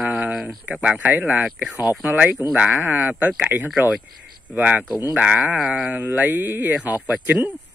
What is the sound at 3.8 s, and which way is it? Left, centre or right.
Speech, left.